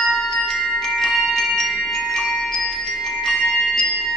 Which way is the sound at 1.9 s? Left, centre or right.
Centre.